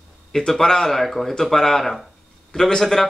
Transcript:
Je to paráda, jako, je to paráda. Kdo by se teda